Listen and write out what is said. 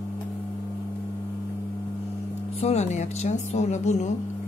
Sonra ne yapacağız? Sonra bunu